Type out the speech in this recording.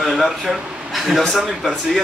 De Larcher, y los Zergling perseguían.